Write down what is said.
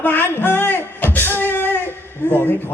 บาน เอ้ยเอ้ยเอ้ย บอกให้ถอย